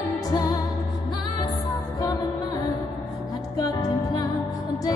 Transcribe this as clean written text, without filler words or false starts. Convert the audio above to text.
Tag, was auch kommen mag, hat Gott den Plan und